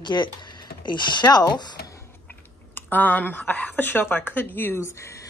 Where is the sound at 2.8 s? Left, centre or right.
Left.